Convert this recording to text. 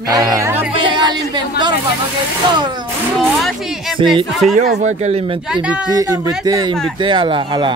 No puede llegar el inventor, papá, que todo. No, sí, empezó. Sí, yo fue que le invité a la.